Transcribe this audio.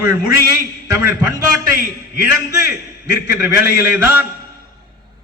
தமிழ் மொழியை, தமிழர் பண்பாட்டை இழந்து நிற்கின்ற வேளையிலே தான்.